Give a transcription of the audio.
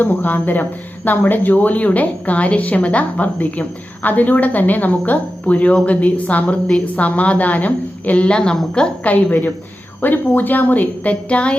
മുഖാന്തരം നമ്മുടെ ജോലിയുടെ കാര്യക്ഷമത വർദ്ധിക്കും. അതിലൂടെ തന്നെ നമുക്ക് പുരോഗതി, സമൃദ്ധി, സമാധാനം എല്ലാം നമുക്ക് കൈവരും. ഒരു പൂജാമുറി തെറ്റായ